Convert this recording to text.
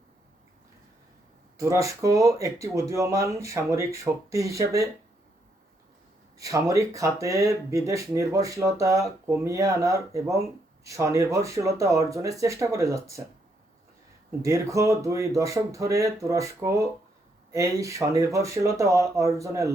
তুরস্ক একটি উদীয়মান সামরিক শক্তি হিসেবে সামরিক খাতে বিদেশ নির্ভরশীলতা কমিয়ে আনার এবং স্বনির্ভরশীলতা অর্জনের চেষ্টা করে যাচ্ছে। দীর্ঘ 2 দশক ধরে তুরস্ক এই স্বনির্ভরশীলতা অর্জনের।